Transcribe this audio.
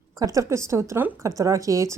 கர்த்தருக்கு ஸ்தோத்திரம். கர்த்தராகிய இயேசு.